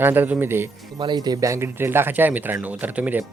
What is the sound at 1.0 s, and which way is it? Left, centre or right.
Speech, right.